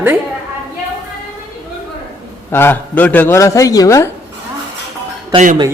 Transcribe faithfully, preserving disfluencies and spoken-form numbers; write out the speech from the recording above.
નહીં? હા, દોઢેક વર્ષ થઈ ગયું. હા, તઈ અમે.